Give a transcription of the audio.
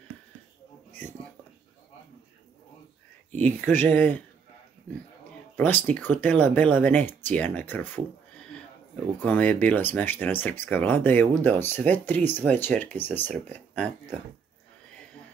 I kaže, vlasnik hotela Bela Venecija na Krfu, u kome je bila smeštena srpska vlada, je udao sve tri svoje ćerke za Srbe. Eto.